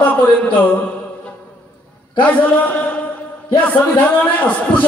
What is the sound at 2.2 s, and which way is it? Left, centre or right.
A man's voice, centre.